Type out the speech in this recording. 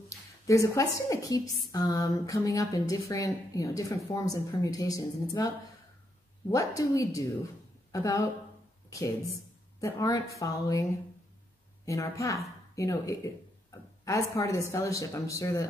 There's a question that keeps coming up in different forms and permutations, and it's about what do we do about kids that aren't following in our path? You know, as part of this fellowship, I'm sure that